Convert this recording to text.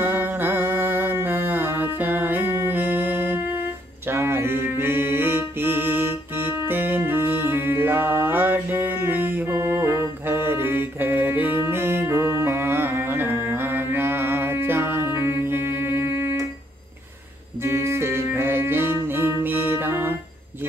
ना चाहिए। चाहे बेटी कितनी लाडली हो, घर घर में घुमाना ना चाहिए। जिस भजन मेरा।